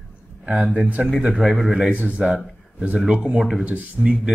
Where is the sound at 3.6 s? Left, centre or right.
Right.